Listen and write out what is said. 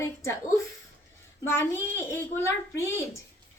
আরেকটা, উফ, মানে এইগুলার প্রিন্ট।